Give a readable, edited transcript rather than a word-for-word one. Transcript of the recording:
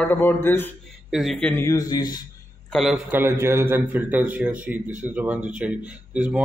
About this is you can use these color gels and filters here. See, this is the one which I use. This is more.